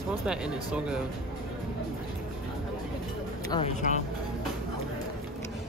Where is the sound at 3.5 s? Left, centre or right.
Centre.